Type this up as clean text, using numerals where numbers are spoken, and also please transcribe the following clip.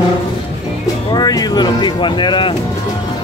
Where are you, little Tijuanera?